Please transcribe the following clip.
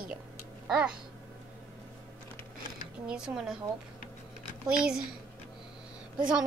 Ugh. I need someone to help. Please. Please help me.